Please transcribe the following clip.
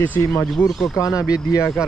किसी मजबूर को खाना भी दिया कर।